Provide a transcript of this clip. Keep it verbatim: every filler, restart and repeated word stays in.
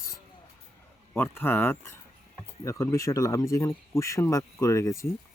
অর্থাৎ এখন বিষয়টা হলো, আমি যেখানে কোশ্চেন মার্ক করে রেখেছি।